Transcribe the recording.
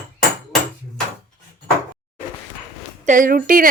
তা রুটি।